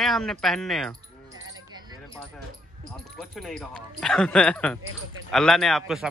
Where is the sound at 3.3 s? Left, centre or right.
Centre.